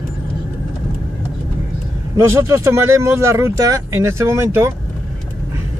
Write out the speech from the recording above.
Nosotros tomaremos la ruta en este momento.